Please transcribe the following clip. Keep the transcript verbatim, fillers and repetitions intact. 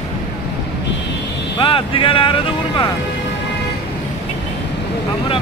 Bas, digalarını vurma. Amura.